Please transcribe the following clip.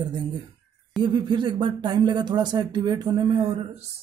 कर देंगे। ये भी फिर एक बार टाइम लगा थोड़ा सा एक्टिवेट होने में और।